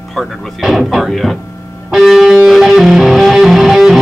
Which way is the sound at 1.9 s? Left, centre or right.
Centre.